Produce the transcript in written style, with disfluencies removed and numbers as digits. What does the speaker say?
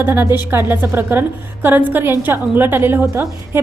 धनादेश काढल्याचं प्रकरण करंजकर यांच्या अंगलट आलेलं होतं. हे.